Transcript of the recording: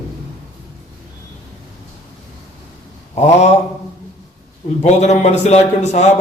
ആ ഉത്ബോധനം മനസ്സിലാക്കിക്കൊണ്ട്.